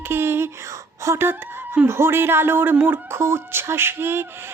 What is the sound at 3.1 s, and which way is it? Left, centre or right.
Music, right.